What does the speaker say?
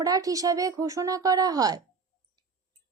সম্রাট হিসাবে ঘোষণা করা হয়।